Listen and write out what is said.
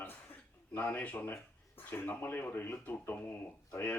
நானே சொன்னேன், சரி நம்மளே ஒரு இழுத்து விட்டோமும்.